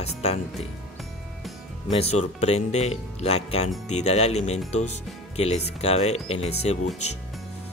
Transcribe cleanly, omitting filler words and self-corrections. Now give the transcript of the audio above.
Bastante. Me sorprende la cantidad de alimentos que les cabe en ese buche.